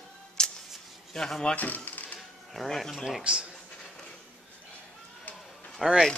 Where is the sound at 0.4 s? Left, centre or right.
Centre.